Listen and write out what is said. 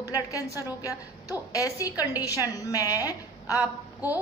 Blood cancer हो गया। तो ऐसी कंडीशन में आपको